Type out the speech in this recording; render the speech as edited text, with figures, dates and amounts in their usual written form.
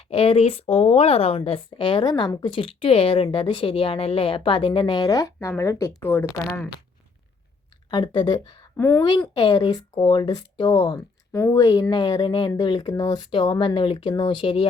Air is all around us. Air നമുക്ക് ചുറ്റും air ഉണ്ട്, അത് ശരിയാണല്ലേ? അപ്പോൾ അതിന്റെ നേരെ നമ്മൾ ടിക്ക് കൊടുക്കണം. അടുത്തത്, moving air is called storm. Move ചെയ്യുന്ന എയറിനെ എന്ത് വിളിക്കുന്നു? സ്റ്റോം എന്ന് വിളിക്കുന്നു. ശരിയാണ്.